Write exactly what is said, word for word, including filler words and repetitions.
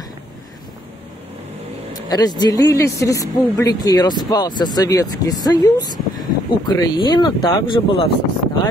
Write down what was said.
Разделились республики и распался Советский Союз, Украина также была в составе.